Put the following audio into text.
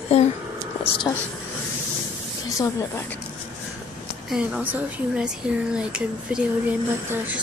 There, that stuff. Okay, so I'll be right back. And also, if you guys hear like a video game back there, it's just